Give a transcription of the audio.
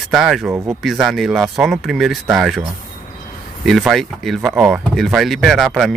Estágio, ó, vou pisar nele lá só no primeiro estágio, ó. Ele vai liberar para mim.